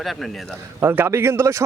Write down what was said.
আপনি নিয়ে যাবেন। আর গাভী কিন্তু।